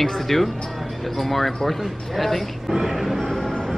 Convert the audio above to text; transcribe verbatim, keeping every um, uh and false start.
Things to do that were more important, I think.